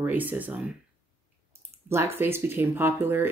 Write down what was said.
Racism. Blackface became popular.